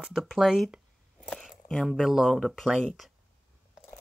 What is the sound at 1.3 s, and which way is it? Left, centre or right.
Speech, centre.